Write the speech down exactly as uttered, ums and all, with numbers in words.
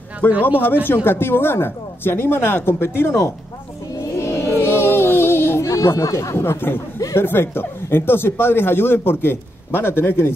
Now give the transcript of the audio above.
Bueno, vamos a ver si Oncativo gana. ¿Se animan a competir o no? Sí. Bueno, ok, ok, perfecto. Entonces, padres, ayuden porque van a tener que